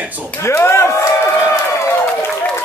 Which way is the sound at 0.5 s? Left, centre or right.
Left.